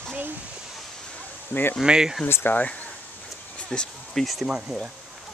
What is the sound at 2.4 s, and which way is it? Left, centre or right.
Speech, left.